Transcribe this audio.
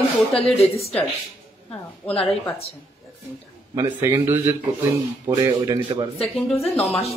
পোর্টালে রেজিস্টার্ড, হ্যাঁ, ওনারাই পাচ্ছেন ভ্যাকসিনটা। মানে সেকেন্ড ডোজের কতদিন পরে ওইটা নিতে পারবে? সেকেন্ড ডোজে 9 মাস।